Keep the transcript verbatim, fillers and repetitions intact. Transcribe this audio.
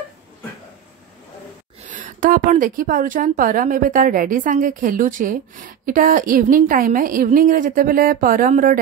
ତ ଆପଣ ଦେଖିପାରୁଛନ୍, ପରମ ଏବେ ତାର ଡ୍ୟାଡି ସାଙ୍ଗେ ଖେଲୁଛେ। ଇଟା ଇଭିନିଂ ଟାଇମ୍ ଏ। ଇଭିନିଂରେ ଯେତେବେଲେ ପରମର।